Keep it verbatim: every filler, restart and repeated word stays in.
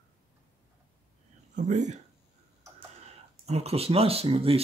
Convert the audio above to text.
Lovely. And of course, the nice thing with these